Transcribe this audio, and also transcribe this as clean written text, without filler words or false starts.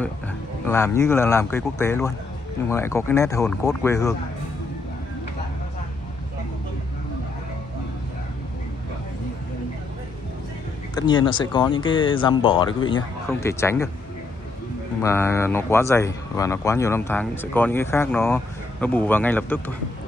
Làm như là làm cây quốc tế luôn, nhưng mà lại có cái nét hồn cốt quê hương. Tất nhiên nó sẽ có những cái răm bỏ đấy quý vị nhé, không thể tránh được. Nhưng mà nó quá dày và nó quá nhiều năm tháng, sẽ có những cái khác nó bù vào ngay lập tức thôi.